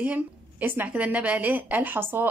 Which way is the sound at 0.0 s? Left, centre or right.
Right.